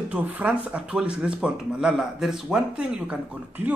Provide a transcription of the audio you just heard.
To Francis Atwoli's response to Malala, there is one thing you can conclude.